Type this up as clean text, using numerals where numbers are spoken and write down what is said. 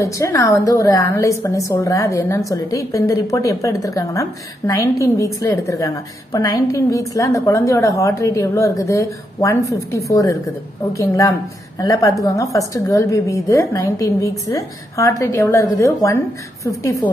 வச்சு நான் வந்து ஒரு அனலைஸ் பண்ணி சொல்றேன் அது என்னன்னு சொல்லிட்டு. இப்போ இந்த ரிப்போர்ட் எப்போ எடுத்திருக்காங்கன்னா 19 வீக்ஸ்ல எடுத்திருக்காங்க. இப்போ 19 வீக்ஸ்ல அந்த குழந்தையோட ஹார்ட் ரேட் எவ்வளோ இருக்குது? 154 இருக்குது. ஓகேங்களா? நல்லா பார்த்துக்கோங்க. First girl baby இது 19 weeks, heart rate எவ்வளோ இருக்குது? 154.